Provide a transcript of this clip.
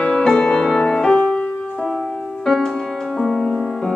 (no speech)